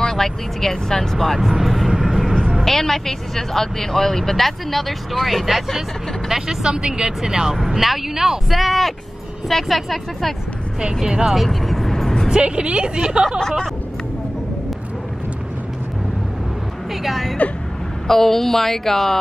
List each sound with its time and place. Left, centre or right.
0.0 s speech: centre
1.6 s vehicle: centre
1.9 s vehicle: centre
2.6 s speech: centre
6.7 s a woman's voice: right
7.5 s speech: centre
11.0 s speech: centre
11.3 s vehicle: centre
12.3 s a woman's voice: right
16.9 s a woman's voice: centre